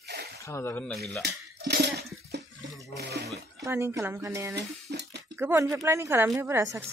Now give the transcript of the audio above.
खाना जागोन ना गैला। Planning खालामखानायानो गोबावनिफ्राय planning खालामनायफोरा success.